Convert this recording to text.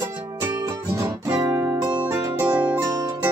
(no speech)